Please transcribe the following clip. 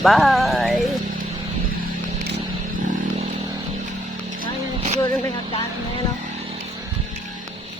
Bye! Ayan, siguro may hagdanan na yan, oh.